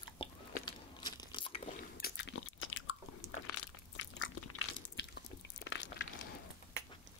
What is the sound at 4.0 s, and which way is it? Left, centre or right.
Biting, left.